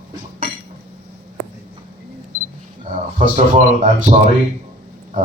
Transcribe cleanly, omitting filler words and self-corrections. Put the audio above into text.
First of all, I'm sorry.